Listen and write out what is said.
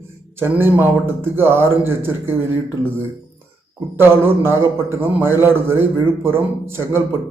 சென்னை மாவட்டத்துக்கு ஆரஞ்சு எச்சரிக்கை வெளியிட்டுள்ளது. குட்டாலூர், நாகப்பட்டினம், மயிலாடுதுறை, விழுப்புரம், செங்கல்பட்டு.